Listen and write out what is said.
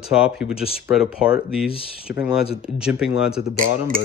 Top, he would just spread apart these jimping lines at the bottom, but